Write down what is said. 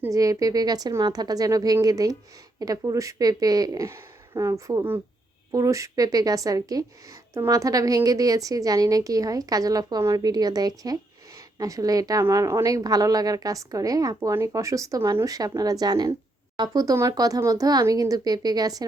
যে পেঁপে গাছের মাথাটা যেন ভেঙে দেই। এটা পুরুষ পেঁপে গাছ আর কি। তো মাথাটা ভেঙে দিয়েছি, জানি না কি হয়। কাজল আপু আমার ভিডিও দেখে, আসলে এটা আমার অনেক ভালো লাগার কাজ করে। আপু অনেক অসুস্থ মানুষ, আপনারা জানেন। আপু তোমার কথা মতো আমি কিন্তু পেঁপে গাছের